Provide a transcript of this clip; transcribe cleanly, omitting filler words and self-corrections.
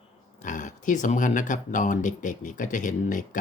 ที่สำคัญนะครับตอนเด็กๆนี่ก็จะเห็นใน